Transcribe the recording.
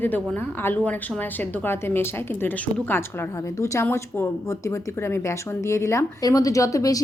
দেবো না, আলু অনেক সময় সেদ্ধ করাতে মেশায়, কিন্তু এটা শুধু কাঁচকলার হবে। 2 চামচ ভর্তি ভর্তি করে আমি বেসন দিয়ে দিলাম। এর মধ্যে যত বেশি